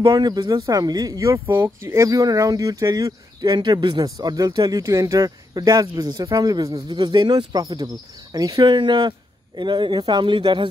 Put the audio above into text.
Born in a business family, your folks, everyone around you will tell you to enter business, or they'll tell you to enter your dad's business, your family business, because they know it's profitable. And if you're in a family that has